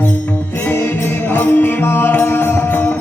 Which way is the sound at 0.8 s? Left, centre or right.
Left.